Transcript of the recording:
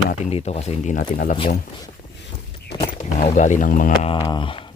Natin dito kasi hindi natin alam yung mga ugali ng mga.